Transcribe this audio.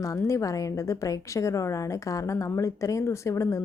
നന്ദി പറയേണ്ടത് പ്രേക്ഷകരോടാണ്. കാരണം നമ്മൾ ഇത്രയും ദിവസം ഇവിടെ.